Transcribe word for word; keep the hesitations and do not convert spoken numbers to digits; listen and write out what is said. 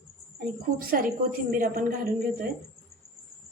आणि खूप सारी कोथिंबीर आपण घालून घेतोय.